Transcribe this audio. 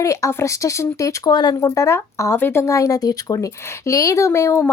ఆ ఫ్రస్ట్రేషన్ తీర్చుకోవాలనుకుంటారా? ఆ విధంగా అయినా తీర్చుకోండి. లేదు మేము.